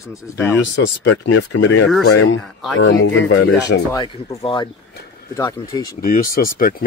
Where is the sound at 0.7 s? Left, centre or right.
Left.